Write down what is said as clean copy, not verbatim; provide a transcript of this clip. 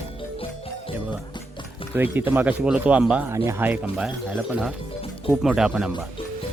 हे बघा, तो एक तिथं मागाशी बोललो तो आंबा आणि हा एक आंबा आहे. ह्याला पण हा खूप मोठा आपण आंबा.